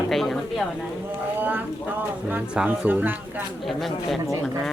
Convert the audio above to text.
แต่หยัง 030 ไอ้แม่ง86 อะนะ